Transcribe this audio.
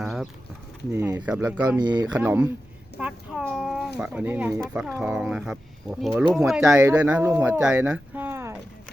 ครับ นี่ครับแล้วก็มีขนม ฟักทอง วันนี้มีฟักทองนะครับ โอ้โหรูปหัวใจด้วยนะรูปหัวใจนะ ใช่